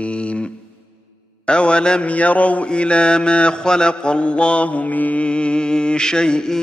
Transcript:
أولم يروا إلى ما خلق الله من شيء.